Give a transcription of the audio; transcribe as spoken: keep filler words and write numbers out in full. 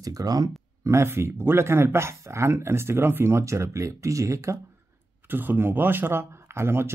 انستغرام ما في. بقول لك أنا البحث عن انستغرام في متجر بلاي، بتيجي هيك بتدخل مباشرة على متجر.